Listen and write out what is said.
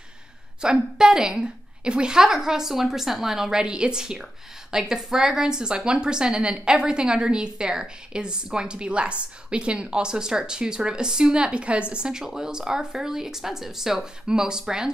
So I'm betting if we haven't crossed the 1% line already, it's here. Like the fragrance is like 1% and then everything underneath there is going to be less. We can also start to sort of assume that because essential oils are fairly expensive. So most brands